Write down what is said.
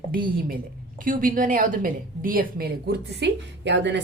DE ಮೇಲೆ. Q ಬಿಂದುವನ್ನು ಯಾವುದ್ರ ಮೇಲೆ? DF ಮೇಲೆ ಗುರುತಿಸಿ. ಯಾವುದನ್ನ?